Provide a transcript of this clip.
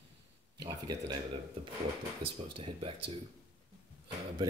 I forget the name of the port that we're supposed to head back to. But